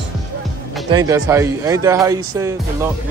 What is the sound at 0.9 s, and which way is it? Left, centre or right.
Speech, centre.